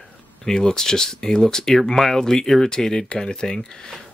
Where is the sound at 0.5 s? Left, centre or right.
Left.